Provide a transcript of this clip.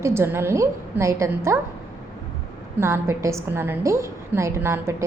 జొన్నల్ని night అంతా నానపెట్టేసుకున్నానండి. Night.